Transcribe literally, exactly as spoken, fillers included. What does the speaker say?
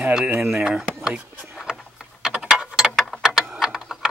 Had it in there, like.